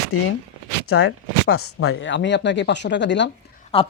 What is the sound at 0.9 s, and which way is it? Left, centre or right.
Speech, left.